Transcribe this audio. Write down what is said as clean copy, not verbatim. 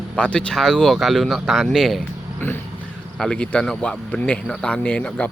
Pah tu caro kalu nok tane. Kalu kito nok buat benih, nok tane, nok gapo.